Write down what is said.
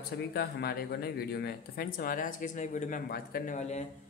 सभी का हमारे एक नए वीडियो में। तो फ्रेंड्स, हमारे आज के इस नए वीडियो में हम बात करने वाले हैं।